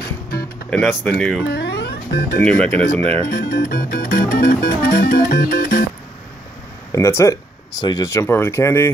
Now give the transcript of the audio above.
And that's the new mechanism there. And that's it. So you just jump over the candy.